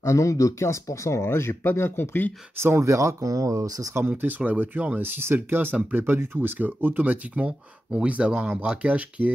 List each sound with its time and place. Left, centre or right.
0.0 s speech: left
2.5 s speech: right
4.1 s speech: right